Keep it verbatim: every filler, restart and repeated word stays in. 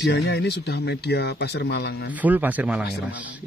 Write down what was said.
Medianya ini sudah media Pasir Malangan. Full Pasir Malang ya, Mas. Pasir Malang.